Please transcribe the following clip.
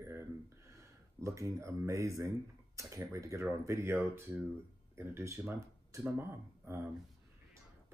And looking amazing. I can't wait to get her on video to introduce you to my mom.